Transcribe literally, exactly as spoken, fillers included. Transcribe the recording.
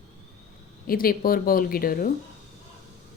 ಇದ್ರ ಇಪ್ಪೋರ್ ಬೌಲ್ ಗಿಡೋರು.